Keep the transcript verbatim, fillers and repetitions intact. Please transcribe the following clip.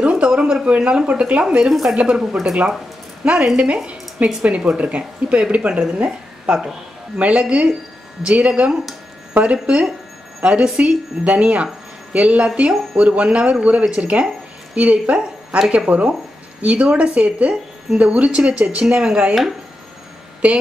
வெறும் துவரம்பருப்பு வேணாலும் போட்டுக்கலாம், வெறும் கடலைப்பருப்பு போட்டுக்கலாம். நான் ரெண்டுமே மிக்ஸ் பண்ணி போட்டிருக்கேன். இப்போ எப்படி பண்ணுறதுன்னு பார்க்கலாம். மிளகு, ஜீரகம், பருப்பு, அரிசி, தனியா எல்லாத்தையும் ஒரு ஒன் ஹவர் ஊற வச்சுருக்கேன். இதை இப்போ அரைக்க போகிறோம். இதோடு சேர்த்து இந்த உரிச்சு வச்ச சின்ன வெங்காயம், தேங்காய்.